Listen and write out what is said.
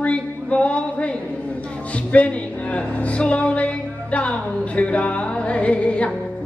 Revolving, spinning slowly down to die.